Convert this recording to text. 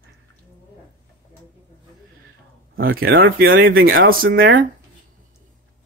Okay, I don't feel anything else in there.